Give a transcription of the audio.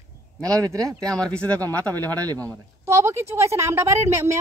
মেলার ভিতরে তে আমার পিছে দেখো মাথা বলে ফাটাই লিব আমারে। তবু কিছু কইছেন আমরা বাড়ির।